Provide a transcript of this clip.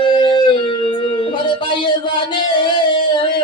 ওরে বাইয়ে জানে।